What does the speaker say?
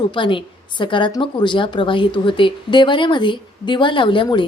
रूपाने सकारात्मक ऊर्जा प्रवाहित होते. देवाऱ्यामध्ये दिवा लावल्यामुळे.